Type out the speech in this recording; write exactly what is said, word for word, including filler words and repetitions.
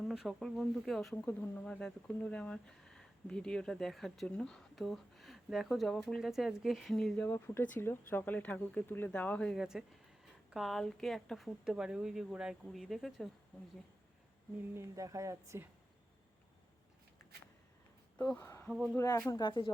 অন্য সকল বন্ধুকে অসংখ্য ধন্যবাদ এতক্ষণ ধরে আমার ভিডিওটা দেখার জন্য। তো দেখো জবা ফুল গাছে আজকে নীল জবা ফুটেছিল, সকালে ঠাকুরকে তুলে দেওয়া হয়ে গেছে। কালকে একটা ফুটতে পারে, ওই যে গোড়ায় কুড়ি দেখেছো, ওই যে নীল নীল দেখা যাচ্ছে। তো বন্ধুরা এখন গাছে।